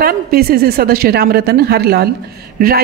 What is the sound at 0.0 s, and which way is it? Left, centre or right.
A woman's voice, right.